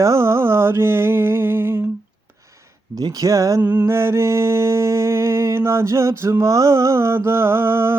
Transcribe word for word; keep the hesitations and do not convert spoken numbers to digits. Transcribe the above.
Yarim, dikenlerin acıtmadan.